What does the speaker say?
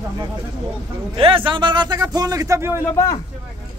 Э, замбарғалтака полни гита биё илоба.